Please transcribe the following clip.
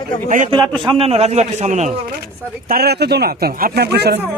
আচ্ছা, তুই একটু সামনে আনো, রাজীব, একটু সামনে আনো। তার রাতে দো না, আপনি আপনি সরেন।